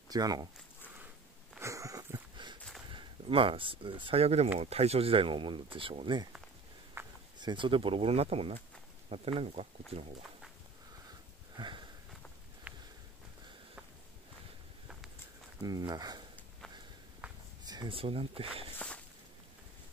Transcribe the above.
違うの？まあ、最悪でも大正時代のものでしょうね。戦争でボロボロになったもんな。なってないのか、こっちの方は。うんな、戦争なんて。